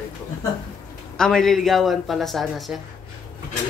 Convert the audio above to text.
Ah, may liligawan pala sana siya.